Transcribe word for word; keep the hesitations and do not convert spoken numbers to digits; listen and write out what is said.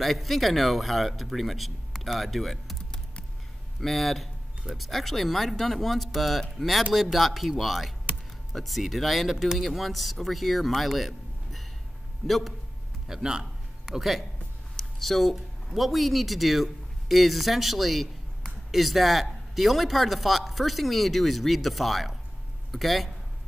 I think I know how to pretty much uh, do it. Mad Libs. Actually, I might have done it once, but madlib dot P Y. Let's see, did I end up doing it once over here? Mylib. Nope, have not. Okay, so what we need to do is essentially is that the only part of the file, first thing we need to do is read the file, okay?